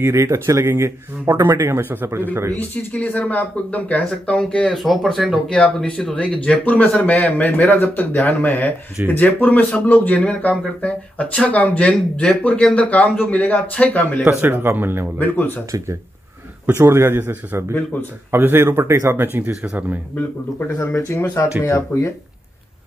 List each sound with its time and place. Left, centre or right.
0.0 s a man's voice: right
2.5 s speech: left
5.1 s speech: centre
5.5 s speech: centre
14.4 s a man's voice: right
15.1 s speech: left
16.7 s a man's voice: right
19.1 s a man's voice: right
21.1 s speech: left
21.6 s speech: left